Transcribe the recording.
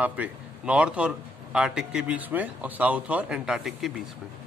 पे नॉर्थ और आर्टिक के बीच में और साउथ और एंटार्क्टिक के बीच में।